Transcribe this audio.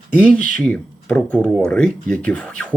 Інші прокурори, які